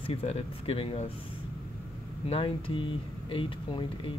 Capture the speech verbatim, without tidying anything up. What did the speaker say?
See that it's giving us ninety-eight point eight.